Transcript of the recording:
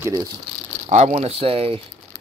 It is. I want to say.